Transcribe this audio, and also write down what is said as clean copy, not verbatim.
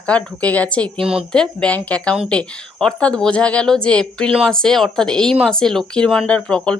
ঢুকে গেছে ইতিমধ্যে ব্যাংক অ্যাকাউন্টে। অর্থাৎ বোঝা গেল যে এপ্রিল মাসে, অর্থাৎ এই মাসে লক্ষ্মীর ভাণ্ডার প্রকল্প।